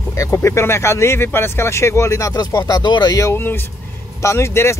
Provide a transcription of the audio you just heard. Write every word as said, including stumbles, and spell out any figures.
Eu comprei pelo Mercado Livre, parece que ela chegou ali na transportadora e eu não... Tá no endereço.